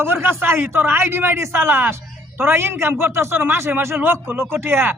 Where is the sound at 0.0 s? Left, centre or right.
Right.